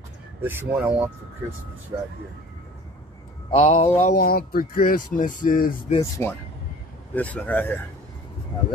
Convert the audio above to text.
This is one I want for Christmas right here. All I want for Christmas is this one. This one right here. Now.